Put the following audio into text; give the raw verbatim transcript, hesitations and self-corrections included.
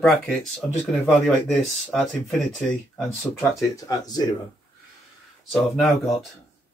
Brackets, I'm just going to evaluate this at infinity and subtract it at zero. So I've now got